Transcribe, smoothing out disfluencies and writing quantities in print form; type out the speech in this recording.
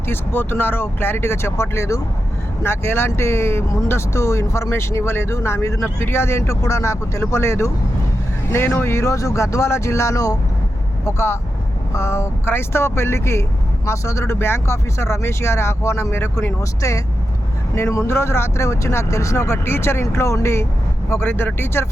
తీసుకుపోతున్నారో క్లారిటీగా చెప్పట్లేదు. నాకు ఎలాంటి ముందస్తు ఇన్ఫర్మేషన్ ఇవ్వలేదు. నా మీద ఉన్న ఫిర్యాదు ఏంటో కూడా నాకు తెలుపలేదు. నేను ఈరోజు గద్వాల జిల్లాలో ఒక క్రైస్తవ పెళ్ళికి మా సోదరుడు బ్యాంక్ ఆఫీసర్ రమేష్ గారి ఆహ్వానం మేరకు నేను వస్తే, నేను ముందు రోజు రాత్రే వచ్చి నాకు తెలిసిన ఒక టీచర్ ఇంట్లో ఉండి ఒకరిద్దరు టీచర్.